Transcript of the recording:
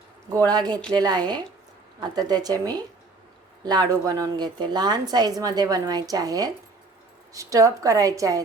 गोळा घेतलेला आहे. आता त्याचे मी लाडू बनवून घेते. लहान साईजमध्ये बनवायचे आहेत, स्टफ करायचे आहेत.